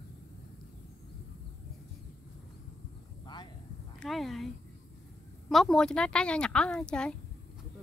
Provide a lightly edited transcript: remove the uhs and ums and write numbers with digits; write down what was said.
Trái rồi. Mốt mua cho nó trái nhỏ nhỏ chơi.